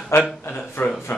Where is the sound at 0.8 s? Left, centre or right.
Left.